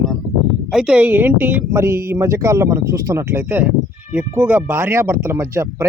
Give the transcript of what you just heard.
అయితే ఏంటి మరి ఈ మధ్యకాలంలో మనం చూస్తున్నట్లయితే ఎక్కువగా భార్యాభర్తల మధ్య.